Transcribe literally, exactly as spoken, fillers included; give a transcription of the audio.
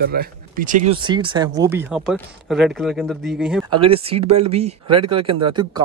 कर रहा है। पीछे की जो सीट्स हैं वो भी यहाँ पर रेड कलर के अंदर दी गई हैं। अगर ये सीट बेल्ट भी रेड कलर के अंदर आती है।